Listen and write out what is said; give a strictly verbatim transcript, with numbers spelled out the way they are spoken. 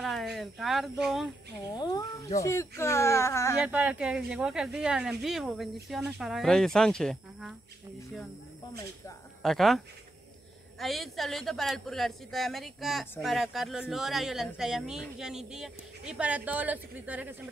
Para el Cardo. Oh, chica. Y, y el para el que llegó aquel día en vivo, bendiciones para él. Rey Sánchez. Ajá, bendiciones. Oh my God. ¿Acá? Ahí un saludito para el Pulgarcito de América, para Carlos Lora, Yolanda Yamín, Jenny Díaz y para todos los suscriptores que siempre